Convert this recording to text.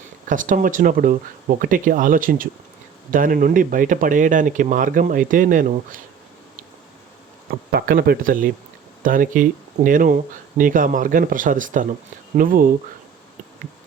కష్టం వచ్చినప్పుడు ఒకటికి ఆలోచించు. దాని నుండి బయటపడేయడానికి మార్గం అయితే నేను పక్కన పెట్టు తల్లి. దానికి నేను నీకు ఆ మార్గాన్ని ప్రసాదిస్తాను. నువ్వు.